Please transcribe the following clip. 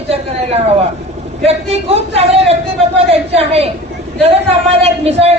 विचार करायला हवा. व्यक्ती खूप चांगले व्यक्तिमत्व त्यांचे आहे. जनसामान्यात मिसळणार.